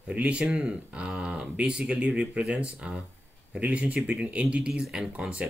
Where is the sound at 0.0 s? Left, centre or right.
Centre.